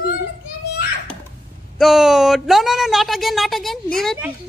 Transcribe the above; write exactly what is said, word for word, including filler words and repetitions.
Oh, no, no, no, not again, not again. Leave it.